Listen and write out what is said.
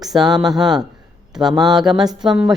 సామః త్వమాగమస్త్వం.